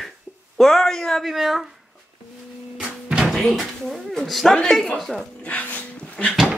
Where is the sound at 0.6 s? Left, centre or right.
Centre.